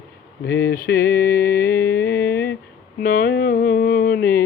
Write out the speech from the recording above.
ভেসে নয়নে।